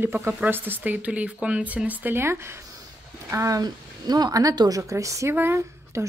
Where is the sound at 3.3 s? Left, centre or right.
Right.